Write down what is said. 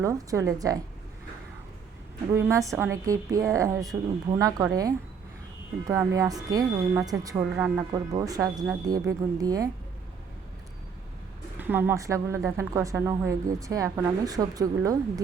চলে যায়। রুই মাছ অনেকেই শুধু ভুনা করে, কিন্তু আমি আজকে রুই মাছের ঝোল রান্না করব সাজনা দিয়ে, বেগুন দিয়ে। আমার মশলাগুলো দেখেন কষানো হয়ে গিয়েছে। এখন আমি সবজিগুলো।